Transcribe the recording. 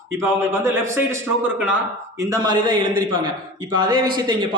இப்போ அவங்களுக்கு வந்து left side stroke இருக்குன்னா இந்த மாதிரி தான் எழுந்திருப்பாங்க. இப்போ அதே விஷயத்தை இங்கே.